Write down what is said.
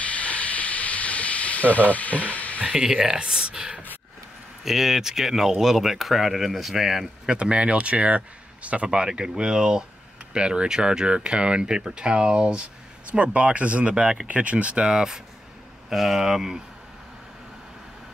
Yes. It's getting a little bit crowded in this van. Got the manual chair, stuff I bought at Goodwill, battery charger, cone, paper towels, some more boxes in the back of kitchen stuff.